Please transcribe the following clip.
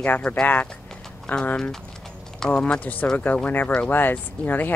Got her back, a month or so ago, whenever it was, you know, they had.